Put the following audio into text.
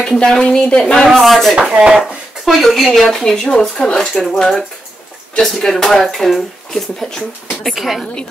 Breaking down when you need it most. Oh, I don't care. Because while you're at uni, I can use yours, can't I, to go to work? Just to go to work and give some petrol. Okay.